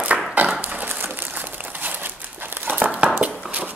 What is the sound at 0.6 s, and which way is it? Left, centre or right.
Crumpling, right.